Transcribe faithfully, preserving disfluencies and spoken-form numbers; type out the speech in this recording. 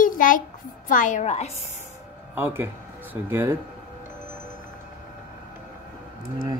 Like virus. Okay, so get it. Yeah.